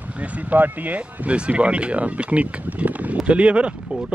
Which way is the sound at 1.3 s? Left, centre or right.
Right.